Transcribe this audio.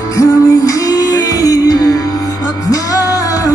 Come here.